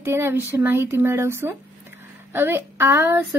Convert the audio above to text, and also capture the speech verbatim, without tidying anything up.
તેના વિશે માહિતી મેળવશું. હવે આ.